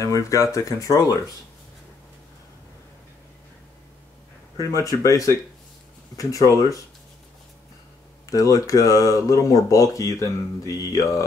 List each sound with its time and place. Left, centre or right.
0.0 s speech: left
4.6 s speech: left
8.3 s speech: left